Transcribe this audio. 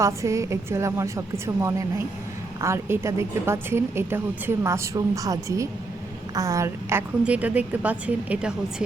আছে, অ্যাকচুয়ালি আমার সব কিছু মনে নাই। আর এটা দেখতে পাচ্ছেন, এটা হচ্ছে মাশরুম ভাজি। আর এখন যেটা দেখতে পাচ্ছেন এটা হচ্ছে